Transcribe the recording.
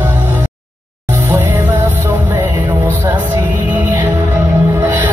Fue más o menos así.